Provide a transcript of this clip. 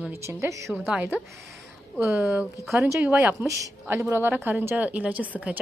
içinde. Şuradaydı. Karınca yuva yapmış. Ali buralara karınca ilacı sıkacak.